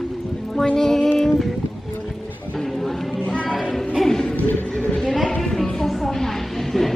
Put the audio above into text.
Morning. We like your pizza so much.